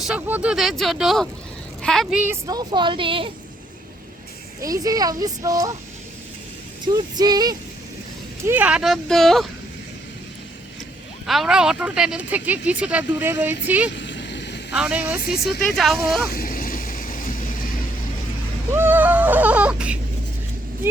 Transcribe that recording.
দর্শক বন্ধুদের জন্য happy snowfall day. এই যে আমি স্নো ছুটছি, কি আনন্দ। আমরা অটল টানেল থেকে কিছুটা দূরে রয়েছি, আমরা এবার সিসুতে যাব। কি।